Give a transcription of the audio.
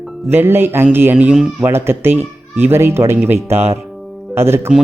வெள்ளை அங்கி அணியும் வழக்கத்தை இவரே தொடங்கி வைத்தார். அதற்கு